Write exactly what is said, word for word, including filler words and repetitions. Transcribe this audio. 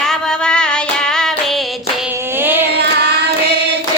આવવા આવે છે. આવે.